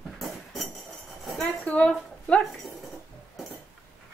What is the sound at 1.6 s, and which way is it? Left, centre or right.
Speech, centre.